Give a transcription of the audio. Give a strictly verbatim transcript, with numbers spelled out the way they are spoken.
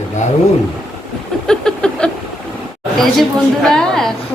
দারুণ। এই যে বন্ধুরা, এখন।